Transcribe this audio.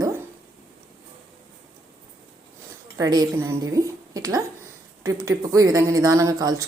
Ready అయిపోయినాయండి ఇవి. ఇట్లా ట్రిప్పుకు ఈ విధంగా నిదానంగా కాల్చు.